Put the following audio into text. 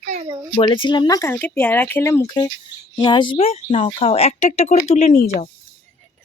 বলেছিলাম না কালকে পেয়ারা খেলে মুখে নিয়ে আসবে? নাও খাও, একটা একটা করে তুলে নিয়ে যাও।